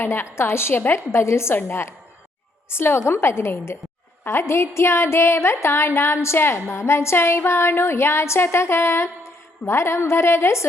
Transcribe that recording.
காஷ்யபர் பதில் சொன்னார். ஸ்லோகம் 15. அதித்யா தேவதானாம் ச மம சைவானு யாச்சதக வரம் வரத.